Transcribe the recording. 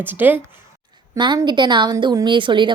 வச்சுட்டு மேம் கிட்ட நான் வந்து உண்மையை சொல்லிட.